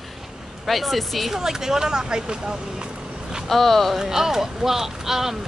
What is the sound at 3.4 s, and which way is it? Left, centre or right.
Speech, centre.